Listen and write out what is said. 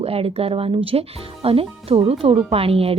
Add કરવાનું છે અને થોડું થોડું પાણી એડ.